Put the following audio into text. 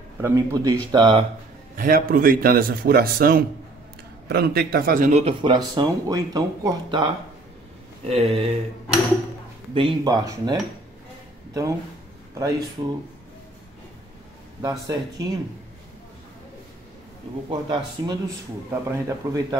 Para mim poder estar reaproveitando essa furação, para não ter que estar fazendo outra furação ou então cortar bem embaixo, né? Então, para isso dar certinho, eu vou cortar acima dos furos, tá? Para a gente aproveitar.